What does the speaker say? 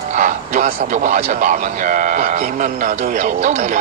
嚇，喐喐下700蚊㗎。百幾蚊啊都有。都唔睇你。